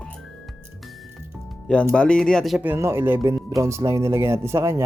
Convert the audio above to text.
Yan, bali hindi natin siya pinuno, 11 rounds lang yung nilagay natin sa kanya.